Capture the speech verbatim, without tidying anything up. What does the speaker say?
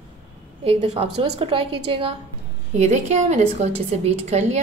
एक दफ़ा आप ज़रूर इसको ट्राई कीजिएगा। ये देखिए, मैंने इसको अच्छे से बीट कर लिया।